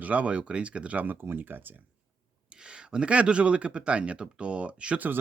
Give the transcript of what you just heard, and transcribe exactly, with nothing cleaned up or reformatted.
Держава і українська державна комунікація. Виникає дуже велике питання, тобто, що це взагалі?